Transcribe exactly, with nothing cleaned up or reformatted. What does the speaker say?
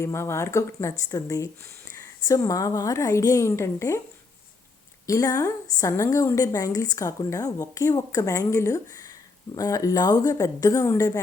మా వారికి ఒకటి నచ్చుతుంది. సో మా వారు ఐడియా ఏంటంటే, ఇలా సన్నంగా ఉండే బ్యాంగిల్స్ కాకుండా ఒకే ఒక్క బ్యాంగిల్ లావుగా పెద్దగా ఉండే.